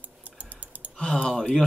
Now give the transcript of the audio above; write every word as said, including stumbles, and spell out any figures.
Oh, you're gonna